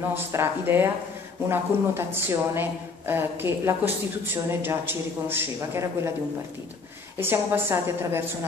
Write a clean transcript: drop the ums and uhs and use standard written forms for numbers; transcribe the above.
Nostra idea una connotazione che la Costituzione già ci riconosceva, che era quella di un partito. E siamo passati attraverso una